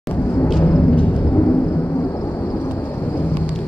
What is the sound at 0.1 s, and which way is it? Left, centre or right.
Vehicle, left.